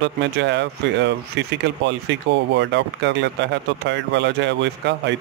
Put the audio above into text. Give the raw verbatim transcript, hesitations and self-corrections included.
में जो है फिस्कल पॉलिसी को वो अडॉप्ट कर लेता है। तो थर्ड वाला जो है वो इसका।